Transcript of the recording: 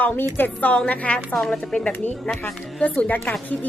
มี 7 ซองนะคะ ซองเราจะเป็นแบบนี้นะคะ เพื่อสูญญากาศที่ดี